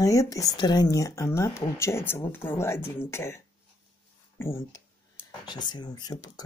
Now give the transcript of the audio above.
На этой стороне она получается вот гладенькая. Вот. Сейчас я вам все покажу.